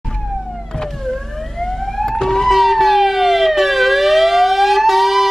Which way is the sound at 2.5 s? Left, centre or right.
Centre.